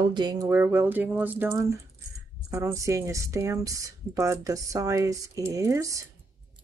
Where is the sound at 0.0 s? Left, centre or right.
Centre.